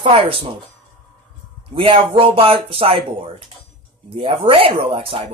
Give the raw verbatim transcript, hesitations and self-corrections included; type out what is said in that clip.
Fire Smoke. We have Robot Cyborg. We have Red Robot Cyborg.